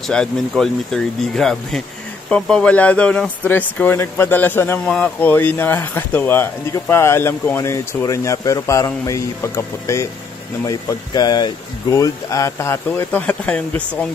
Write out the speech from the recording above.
Admin call me 30, grabe. Pampawala daw ng stress ko, nagpadala siya ng mga koi, nakakatuwa. Hindi ko pa alam kung ano yung itsura niya, pero parang may pagkaputi na may pagka-gold ata to. Ito ata yung gusto kong